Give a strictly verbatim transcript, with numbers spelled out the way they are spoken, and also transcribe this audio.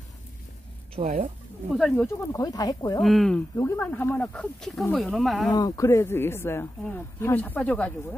좋아요. 보살님 요쪽은 거의 다 했고요. 음. 여기만 하면은 키 큰 거 요놈만 어, 그래도 있어요. 응, 뒤로 자빠져가지고요.